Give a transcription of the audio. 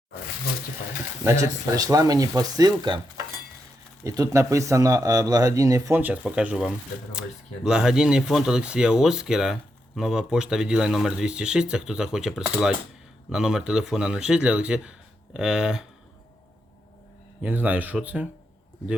Ну, типа, Значить, прийшла мені посилка, і тут написано благодійний фонд, зараз покажу вам. Добровольський. Благодійний фонд Олексія Оскера, Нова пошта, відділення номер 206, це хто захоче, присилати на номер телефона 06 для Олексія. Я не знаю, що це.